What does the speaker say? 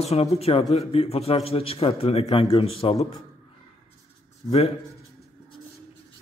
Sonra bu kağıdı bir fotoğrafçıda çıkarttırın, ekran görüntüsü alıp ve